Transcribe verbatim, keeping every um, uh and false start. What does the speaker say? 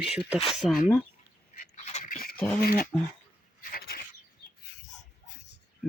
Що так само ставимо. О.